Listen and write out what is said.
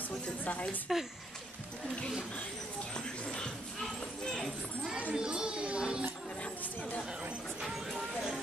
Switching sides. I'm gonna have to stand up.